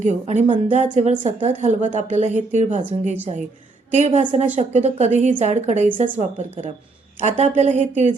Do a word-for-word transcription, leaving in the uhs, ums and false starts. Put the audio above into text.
घेऊ आणि मंद आचेवर सतत हलवत आपल्याला हे तीळ भाजून घ्यायचे आहे. तीळ भाजताना शक्यतो कधीही जाड कढईचाच वापर करा. आता आपल्याला हे तीळ.